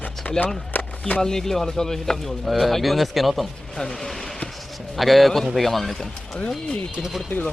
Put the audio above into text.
তাহলে এখন কি মাল নিয়ে গেলে ভালো চলবে সেটা আপনি বলেন। বিজনেস কে নতুন? হ্যাঁ, নতুন। আগে কোথা থেকে মাল নিতেন? আমি ওই কেশবপুর থেকে।